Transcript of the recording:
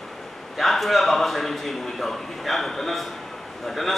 त्याच वेळा बाबासाहेबांची भूमिका होती की त्या घटना.